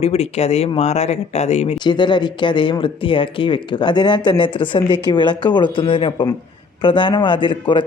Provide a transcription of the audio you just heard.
പിടിക്കാതെയും മാറാല കെട്ടാതെയും ചിതലരിക്കാതെയും വൃത്തിയാക്കി വെക്കുക. അതിനാൽ തന്നെ ത്രിസന്ധ്യയ്ക്ക് വിളക്ക് കൊളുത്തുന്നതിനൊപ്പം പ്രധാന വാതിൽ.